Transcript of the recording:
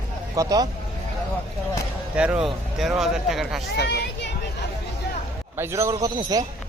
কত? 13,000 টাকার খাসি ছাগল। ভাই, জোড়া গরু কত নিছে?